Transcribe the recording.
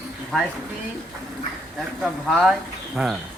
ভাইস্তি, একটা ভাই। হ্যাঁ।